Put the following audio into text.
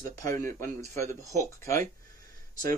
The opponent when we throw the hook, okay? So.